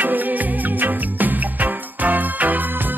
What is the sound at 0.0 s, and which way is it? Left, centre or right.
Music, right.